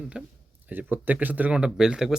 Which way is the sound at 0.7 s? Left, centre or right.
Right.